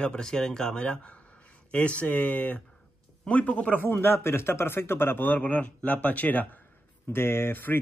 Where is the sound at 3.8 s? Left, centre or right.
Left.